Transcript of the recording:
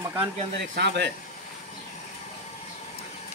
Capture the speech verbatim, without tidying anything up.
मकान के अंदर एक सांप है।